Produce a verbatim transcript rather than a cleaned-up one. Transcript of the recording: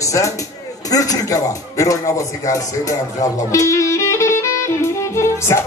Sen üç ülke var. Bir oyun havası gelsin Remzi ablama. Sen.